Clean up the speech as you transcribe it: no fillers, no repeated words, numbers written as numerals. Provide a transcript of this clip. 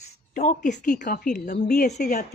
Stock इसकी काफ़ी लंबी ऐसे जाती।